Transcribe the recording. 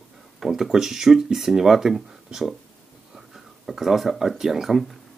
Он такой чуть-чуть и синеватым, что оказался оттенком.